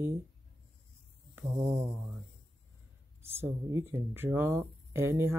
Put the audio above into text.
Boy. So you can draw anyhow.